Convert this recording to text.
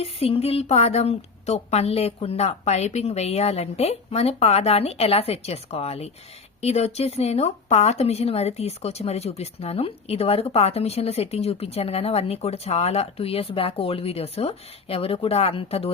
Single పాదంతో పని లేకుండా piping వేయాలంటే మన పాదాన్ని ఎలా సెట్ చేసుకోవాలి? ఇది వచ్చేసి నేను పాత మిషన్ మరి తీసుకొచ్చి మరి చూపిస్తున్నాను. ఇది వరకు పాత మిషన్లో సెట్టింగ్ చూపించాను, కానీ అవన్నీ కూడా చాలా 2 years back old videos. ఎవరు కూడా అంత దూరం.